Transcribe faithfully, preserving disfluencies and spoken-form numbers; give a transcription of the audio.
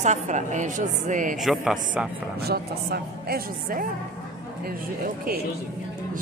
Safra, é José. J. Safra, né? J. Safra. É José? É, é o quê? José.